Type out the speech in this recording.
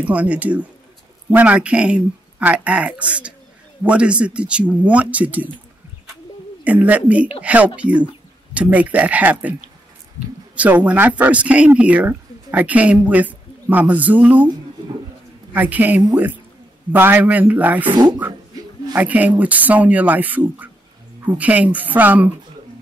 Going to do? When I came, I asked, what is it that you want to do? And let me help you to make that happen. So when I first came here, I came with Mama Zulu, I came with Byron Laifook, I came with Sonia Laifook, who came from